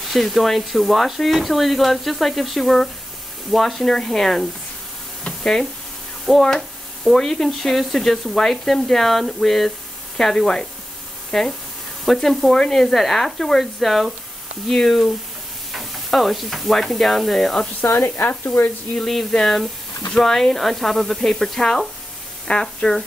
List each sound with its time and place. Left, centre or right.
0.0 s speech: centre
5.2 s sizzle: centre
6.2 s speech: centre
15.7 s stir: centre
17.8 s speech: left
18.9 s speech: centre